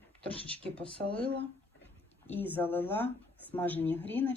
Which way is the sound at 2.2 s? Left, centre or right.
Centre.